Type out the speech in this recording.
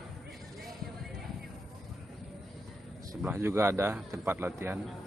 Sebelah juga ada tempat latihan.